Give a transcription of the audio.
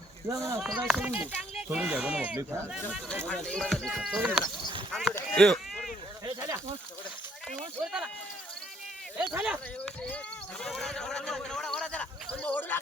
सोडून घ्या, ए.